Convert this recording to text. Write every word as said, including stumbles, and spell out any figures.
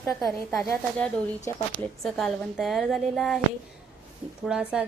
प्रकारे ताज्या ताज्या डोलीच्या पापलेटचं कालवण तयार झालेलं आहे. थोडासा.